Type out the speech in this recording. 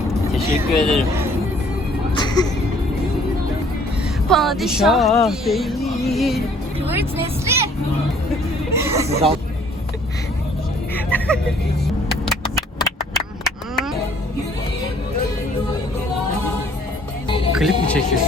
Teşekkür ederim. Padişah değil. Kıvırt Nesli. Klip mi çekiyorsun?